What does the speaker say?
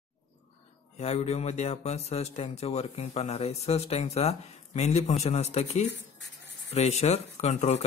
ह्या व्हिडिओमध्ये आपण सर्ज टँकचं वर्किंग पाहणार आहे. सर्ज टँकचा मेनली फंक्शन असतं की प्रेशर कंट्रोल.